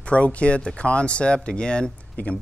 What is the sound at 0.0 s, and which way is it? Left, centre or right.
Speech, left.